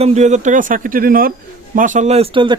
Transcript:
2000 টাকা। Psaki teddy নর, মাশাল্লাহ স্টাইল।